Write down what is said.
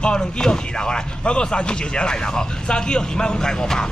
吼，两支予去啦，吼来，我讲三支小姐来啦吼，三支予去，莫讲开500。